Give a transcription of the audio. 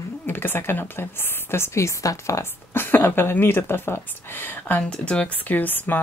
Because I cannot play this piece that fast, but I need it that fast. And do excuse